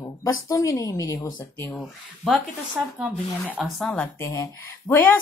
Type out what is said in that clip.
बस तुम ही नहीं मेरे हो सकते हो, बाकी तो सब काम दुनिया में आसान लगते हैं। गोया।